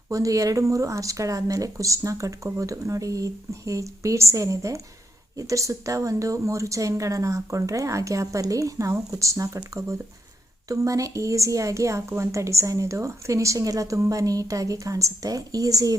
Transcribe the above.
ಒಂದು 2-3 ಆರ್ಚ್ಗಳಾದಮೇಲೆ ಕುಚ್ಚನ್ನ ಕಟ್ಕೋಬೋದು. ನೋಡಿ, ಈ ಬೀಡ್ಸ್ ಏನಿದೆ ಇದ್ರ ಸುತ್ತ ಒಂದು 3 ಚೈನ್ಗಳನ್ನು ಹಾಕ್ಕೊಂಡ್ರೆ ಆ ಗ್ಯಾಪಲ್ಲಿ ನಾವು ಕುಚ್ಚನ್ನ ಕಟ್ಕೋಬೋದು. ತುಂಬಾ ಈಸಿಯಾಗಿ ಹಾಕುವಂಥ ಡಿಸೈನ್ ಇದು. ಫಿನಿಶಿಂಗ್ ಎಲ್ಲ ತುಂಬ ನೀಟಾಗಿ ಕಾಣಿಸುತ್ತೆ, ಈಸಿ.